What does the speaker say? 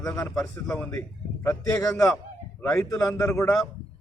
అర్థం కాని పరిస్థితిలో ఉంది. ప్రత్యేకంగా రైతులందరూ కూడా.